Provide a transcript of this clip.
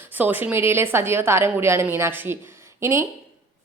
Social മീഡിയയിലെ സജീവ താരം കൂടിയാണ് മീനാക്ഷി. ഇനി